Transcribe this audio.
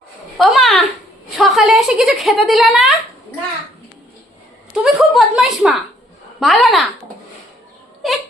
ও মা, সকালে এসে কিছু খেতে দিলে না? না। তুমি খুব বদমাইশ মা, ভালো না।